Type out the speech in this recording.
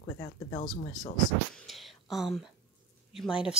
Without the bells and whistles. You might have